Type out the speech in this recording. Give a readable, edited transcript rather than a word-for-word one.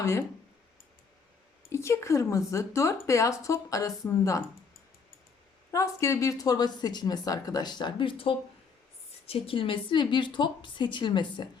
2 kırmızı, 4 beyaz top arasından rastgele bir torba seçilmesi arkadaşlar. Bir top çekilmesi ve bir top seçilmesi.